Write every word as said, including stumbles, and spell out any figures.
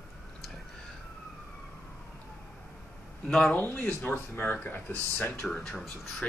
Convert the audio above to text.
Okay. Not only is North America at the center in terms of trade,